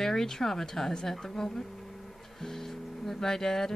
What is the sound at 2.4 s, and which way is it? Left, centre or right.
Music, centre.